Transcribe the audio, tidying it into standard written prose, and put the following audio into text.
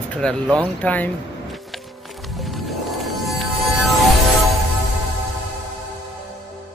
After a long time.